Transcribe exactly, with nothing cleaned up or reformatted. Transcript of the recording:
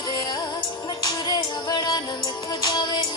मैं तुरे बड़ा न मैथों जावे।